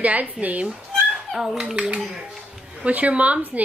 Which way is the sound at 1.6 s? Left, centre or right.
Right.